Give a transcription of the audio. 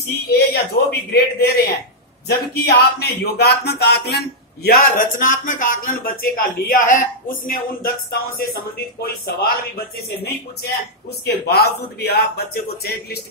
C, A या जो भी ग्रेड दे रहे हैं, जबकि आपने योगात्मक आकलन या रचनात्मक आकलन बच्चे का लिया है, उसमें उन दक्षताओं से संबंधित कोई सवाल भी बच्चे से नहीं पूछे हैं, उसके बावजूद भी आप बच्चे को चेक लिस्ट।